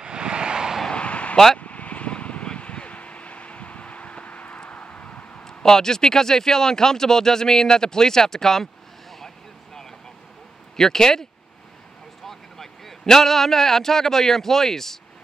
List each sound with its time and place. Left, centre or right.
0.0 s vehicle: right
1.0 s a sound: left
1.6 s vehicle: left
5.4 s speech: centre
10.8 s a man's voice: centre
12.3 s vehicle: centre
13.0 s a man's voice: centre